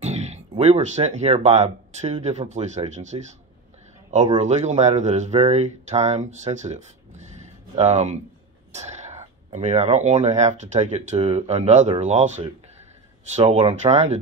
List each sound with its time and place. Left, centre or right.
0.0 s speech: right